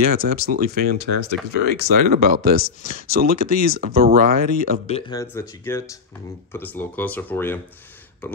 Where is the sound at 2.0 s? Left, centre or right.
Right.